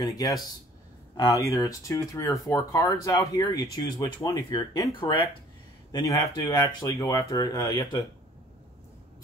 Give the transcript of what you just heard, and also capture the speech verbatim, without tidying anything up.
Gonna guess uh, either it's two, three, or four cards out here. You choose which one. If you're incorrect, then you have to actually go after, uh, you have to